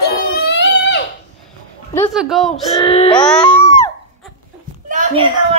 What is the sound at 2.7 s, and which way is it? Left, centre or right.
Speech, centre.